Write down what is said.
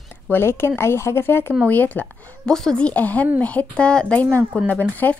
ولكن اي حاجة فيها كيماويات لا. بصوا دي اهم حتة دايما كنا بنخاف.